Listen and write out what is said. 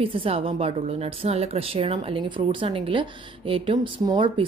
Pieces ആവാൻ പാടുള്ളൂ. Nuts നല്ല ക്രഷ് ചെയ്യണം, അല്ലെങ്കിൽ ഫ്രൂട്ട്സ് ആണെങ്കിൽ ഏറ്റവും സ്മോൾ പീസ്.